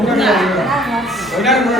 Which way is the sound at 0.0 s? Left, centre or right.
Centre.